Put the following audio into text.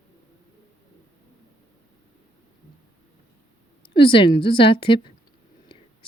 Üzerini düzeltip.